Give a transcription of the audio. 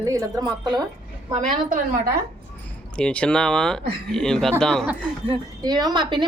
వీళ్ళిద్దరు మా అత్తలు, మా మేనత్తలు అనమాట. ఏం చిన్నామా, ఏం పెద్దామా? ఇవేమో మా పిన్ని.